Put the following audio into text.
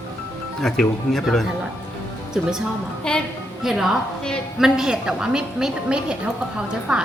อ่ะจิ๋วเงียบไปเลย แครอทจิ๋วไม่ชอบเหรอ เผ็ด เผ็ดเหรอ เผ็ด มันเผ็ดแต่ว่าไม่เผ็ดเท่ากะเพราเจ๊ฝ่า